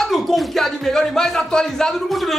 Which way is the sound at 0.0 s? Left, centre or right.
Centre.